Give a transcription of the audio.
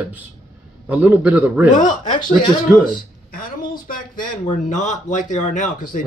A little bit of the rib. Well, actually, which is good. Animals back then were not like they are now because they